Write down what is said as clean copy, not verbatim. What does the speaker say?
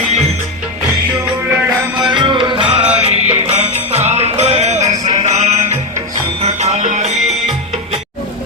त्रिशूल डमरूधारी भक्ता वरद सदा सुखकारी.